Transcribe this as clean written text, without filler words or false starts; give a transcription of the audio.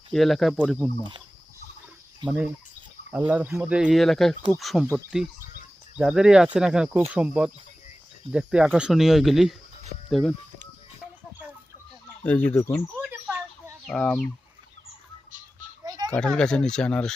এই এলাকায় পরিপূর্ণ। মানে আল্লাহর রহমতে এই এলাকায় খুব সম্পত্তি যাদেরই আছে না কেন, খুব সম্পদ, দেখতে আকর্ষণীয় এগুলি। দেখুন, এই যে দেখুন আম, কাঁঠাল গাছের নিচে আনারস।